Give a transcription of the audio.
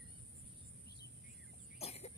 (no speech)